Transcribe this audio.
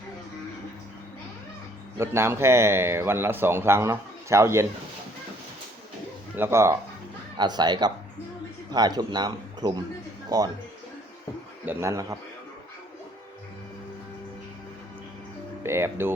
รดน้ำแค่วันละ2 ครั้งเนาะเช้าเย็น แล้วก็ อาศัยกับ ผ้าชุบน้ำคลุมก้อน แบบนั้นนะครับ ไปแอบดู